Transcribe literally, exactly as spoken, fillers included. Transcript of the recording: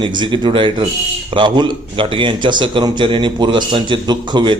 Executive director Rahul घाटगे यांच्यासह कर्मचारी यांनी पूरग्रस्तांचे दुःख.